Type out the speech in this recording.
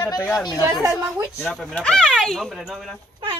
Pegar, mira, pues. Mira, pues, mira, pues. No, hombre, no, mira.